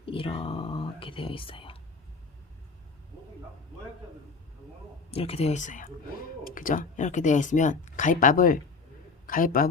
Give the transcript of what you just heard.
이렇게 되어 있어요. 이렇게 되어 있어요. 그죠? 이렇게 되어 있으면 가위밥을.